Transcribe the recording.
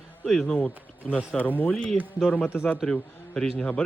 Ну і знову у нас аромаолії до ароматизаторів, різні габарити.